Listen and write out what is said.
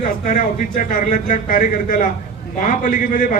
असणाऱ्या ऑफिसच्या कार्यालयातल्या कार्यकर्त्याला महापालिकेमध्ये.